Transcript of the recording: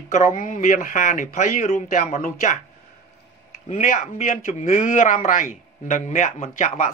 ក្រុមមានហានិភ័យ រួមទាំងមនុស្សចាស់ អ្នកមានជំងឺរ៉ាំរ៉ៃ និងអ្នកមិនចាក់វ៉ាក់